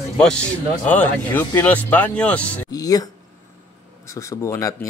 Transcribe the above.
Boss, UP Los Baños. UP Los Baños. Yeah. Susubukan natin.